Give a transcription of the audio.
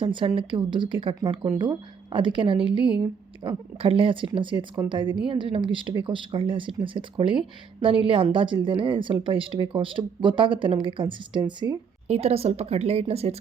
ಸಣ್ಣ ಸಣ್ಣಕ್ಕೆ ಉದ್ದುದಕ್ಕೆ ಕಟ್ ಮಾಡಿಕೊಂಡು ಅದಕ್ಕೆ ನಾನಿಲ್ಲಿ ಕಡಲೆ ಹಸಿಟ್ಟನ್ನ ಸೇರಿಸ್ಕೊತಾ ಇದ್ದೀನಿ. ಅಂದರೆ ನಮ್ಗೆ ಎಷ್ಟು ಬೇಕೋ ಅಷ್ಟು ಕಡಲೆ ಹಸಿಟ್ಟನ್ನ ಸೇರಿಸ್ಕೊಳ್ಳಿ. ನಾನಿಲ್ಲಿ ಅಂದಾಜಿಲ್ದೇ ಸ್ವಲ್ಪ ಎಷ್ಟು ಬೇಕೋ ಅಷ್ಟು ಗೊತ್ತಾಗುತ್ತೆ ನಮಗೆ ಕನ್ಸಿಸ್ಟೆನ್ಸಿ. ಈ ಥರ ಸ್ವಲ್ಪ ಕಡಲೆ ಹಿಟ್ಟನ್ನ.